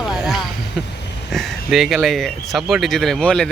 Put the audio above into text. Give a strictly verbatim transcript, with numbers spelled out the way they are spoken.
ದೇಕಲ support ಇದ್ದಿದ್ರೆ ಮೋಲೆ.